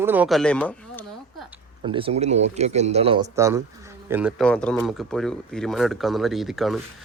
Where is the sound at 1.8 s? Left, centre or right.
Centre.